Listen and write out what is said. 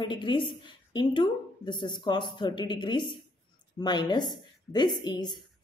Degrees into this is cos 30 degrees minus this is.